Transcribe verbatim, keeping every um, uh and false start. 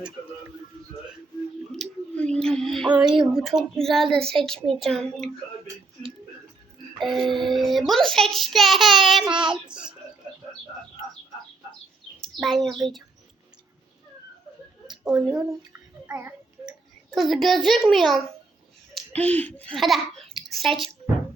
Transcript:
Ay, bu çok güzel de seçmeyeceğim. Ee, bunu seçtim. Ben yalayacağım. Oynuyorum. Kız gözükmüyor. Hadi seç.